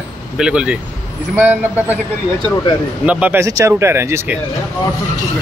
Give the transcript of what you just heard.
बिल्कुल जी। इसमें 90 पैसे करी है चारों टायर। 90 पैसे चारों टायर हैं जिसके। 800।